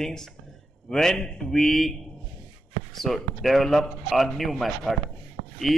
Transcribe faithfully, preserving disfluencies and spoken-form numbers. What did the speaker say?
Things when we so develop a new method.